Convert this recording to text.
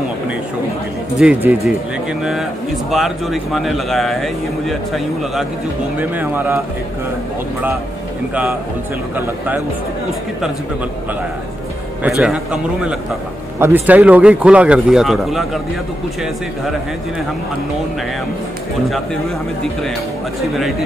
अपने शोरूम के लिए। जी जी जी। लेकिन इस बार जो रिकमा ने लगाया है ये मुझे अच्छा यूँ लगा कि जो बॉम्बे में हमारा एक बहुत बड़ा इनका होलसेलर का लगता है उसकी तर्ज पे लगाया है। पहले यहाँ कमरों में लगता था, अब स्टाइल हो गई, खुला कर दिया थोड़ा। खुला कर दिया। तो कुछ ऐसे घर हैं जिन्हें हम अननोन हैं हम और जाते हुए हमें दिख रहे हैं वो अच्छी वैरायटी।